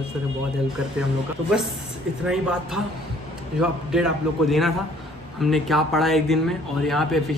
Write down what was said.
Sir बहुत help करते हैं हम लोग का। तो बस इतना ही बात था जो अपडेट आप लोग को देना था, हमने क्या पढ़ा एक दिन में। और यहाँ पे।